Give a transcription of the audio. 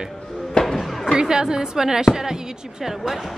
3,000 in this one, and I shout out your YouTube channel. What?